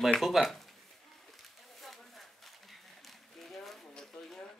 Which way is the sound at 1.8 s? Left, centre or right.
Centre.